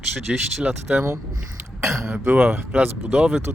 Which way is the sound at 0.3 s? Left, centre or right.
Centre.